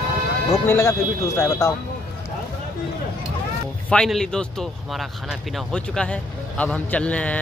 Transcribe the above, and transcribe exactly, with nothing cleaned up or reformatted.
भूख नहीं लगा फिर भी ठूस रहा है, बताओ। फाइनली दोस्तों हमारा खाना पीना हो चुका है, अब हम चल रहे हैं।